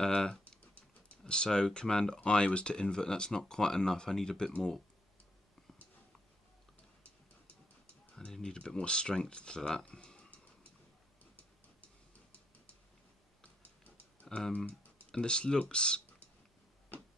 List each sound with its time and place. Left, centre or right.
0.0 s typing: centre
1.2 s speech: centre
8.4 s speech: centre
14.3 s speech: centre